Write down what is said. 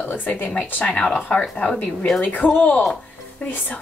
It looks like they might shine out a heart. That would be really cool. That'd be so